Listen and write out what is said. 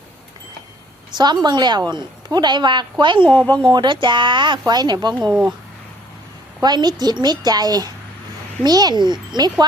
ซ้อมเบิ่งแล้ว ผู้ใดว่าควายโง่บ่โง่เด้อจ้า ควายเนี่ยบ่โง่ ควายมีจิตมีใจ มีความ